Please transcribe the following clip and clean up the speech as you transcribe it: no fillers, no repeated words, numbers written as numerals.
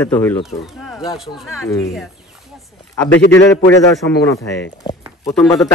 তো হইলো তো। আর বেশি ঢেলে পড়ে যাওয়ার সম্ভাবনা থাকে। প্রথমবার তো।